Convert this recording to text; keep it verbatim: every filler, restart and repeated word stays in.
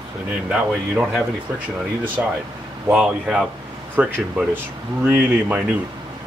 And then that way you don't have any friction on either side. While you have friction, but it's really minute.